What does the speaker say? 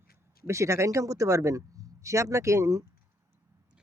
বেশি টাকা ইনকাম করতে পারবেন। সে আপনাকে।